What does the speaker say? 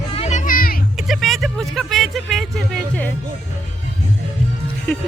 পেয়েছে, পেয়েছে, ফুচকা পেয়েছে, পেয়েছে, পেয়েছে।